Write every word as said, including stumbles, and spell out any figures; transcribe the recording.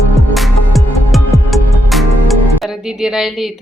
तर दीदी राहिली.